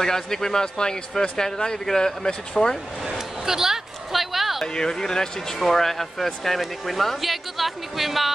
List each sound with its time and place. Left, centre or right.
0.0 s speech: centre
3.1 s a sound: centre
4.7 s speech: centre